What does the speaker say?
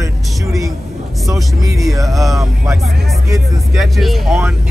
Shooting social media, like skits and sketches on.